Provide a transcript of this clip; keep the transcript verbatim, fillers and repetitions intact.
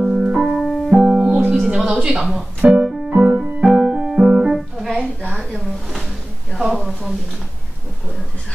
好冇挑戰性，我就好中意咁喎。OK。嗱，有冇有好。個方便啲，好攰啊隻手。